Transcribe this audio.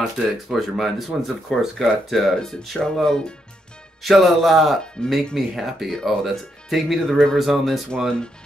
Explores Your Mind. This one's, of course, got, is it Shalala, Make Me Happy? Oh, that's Take Me to the Rivers on this one.